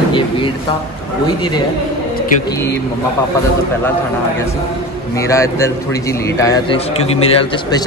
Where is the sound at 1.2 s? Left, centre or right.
Centre.